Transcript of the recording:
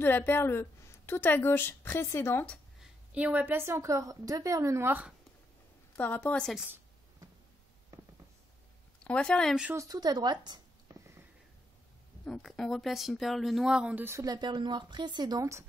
De la perle tout à gauche précédente et on va placer encore deux perles noires par rapport à celle-ci. On va faire la même chose tout à droite. Donc on replace une perle noire en dessous de la perle noire précédente.